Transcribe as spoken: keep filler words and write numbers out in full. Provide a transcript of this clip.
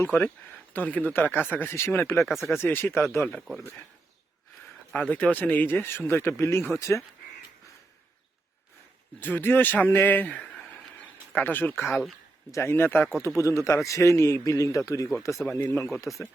করে তখন কিন্তু তারা কাছাকাছি সীমানা পিলার কাছাকাছি এসে তারা দলটা করবে। আর দেখতে পাচ্ছেন এই যে সুন্দর একটা বিল্ডিং হচ্ছে, যদিও সামনে কাটাসুর খাল, জানি না তারা কত পর্যন্ত তারা ছেড়ে নিয়ে এই বিল্ডিংটা তৈরি করতেছে বা নির্মাণ করতেছে।